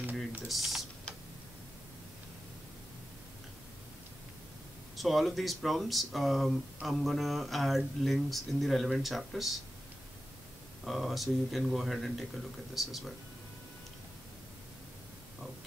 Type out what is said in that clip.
Read this. So all of these prompts, I'm gonna add links in the relevant chapters, so you can go ahead and take a look at this as well. Okay.